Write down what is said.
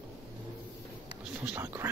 It feels like